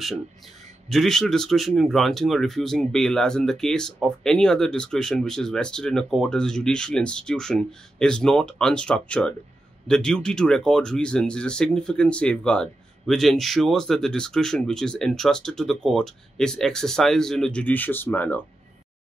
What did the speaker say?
Judicial discretion in granting or refusing bail, as in the case of any other discretion which is vested in a court as a judicial institution, is not unstructured. The duty to record reasons is a significant safeguard which ensures that the discretion which is entrusted to the court is exercised in a judicious manner.